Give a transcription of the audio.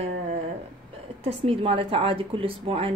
التسميد مالتها عادي كل أسبوعين.